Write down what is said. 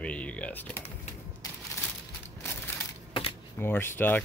You guessed it. More stock.